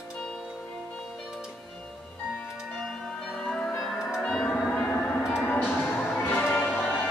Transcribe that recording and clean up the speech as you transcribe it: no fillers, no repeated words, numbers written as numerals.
(no speech)